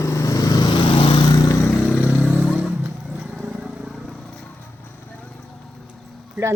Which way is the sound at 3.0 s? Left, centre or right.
Centre.